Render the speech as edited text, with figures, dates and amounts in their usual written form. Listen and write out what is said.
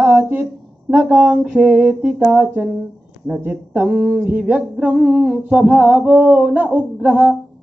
काचित् न काङ्क्षेति काचन, न चित्तं हि व्यग्रं स्वभावो न उग्रः।